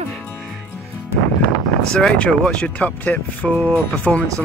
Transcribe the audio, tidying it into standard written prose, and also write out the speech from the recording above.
So Rachel, what's your top tip for performance on